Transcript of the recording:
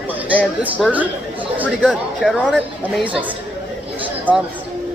And this burger, pretty good. Cheddar on it, amazing.